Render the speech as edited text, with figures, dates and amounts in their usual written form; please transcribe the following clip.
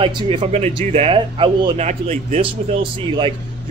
Like to, if I'm going to do that, I will inoculate this with LC. Like